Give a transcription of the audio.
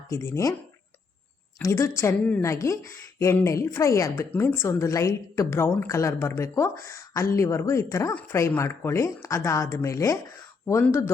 ಹಾಕಿದ್ದೀನಿ. ಇದು ಚೆನ್ನಾಗಿ ಎಣ್ಣೆಲಿ ಫ್ರೈ ಆಗಬೇಕು. ಮೀನ್ಸ್ ಒಂದು light brown colour ಬರಬೇಕು, ಅಲ್ಲಿವರೆಗೂ ಈ ಥರ ಫ್ರೈ ಮಾಡ್ಕೊಳ್ಳಿ. ಅದಾದ ಮೇಲೆ ಒಂದು.